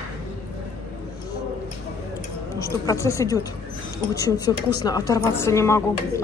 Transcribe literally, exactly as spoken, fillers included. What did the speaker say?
Ну что, процесс идет. Очень все вкусно, оторваться не могу.